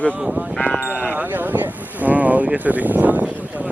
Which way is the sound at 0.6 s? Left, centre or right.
Left.